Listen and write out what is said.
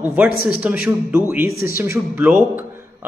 What system should do is system should block